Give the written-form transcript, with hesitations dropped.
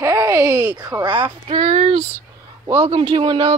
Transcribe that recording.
Hey, crafters! Welcome to another.